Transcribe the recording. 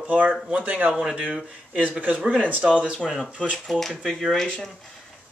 Apart. One thing I want to do is, because we're going to install this one in a push-pull configuration,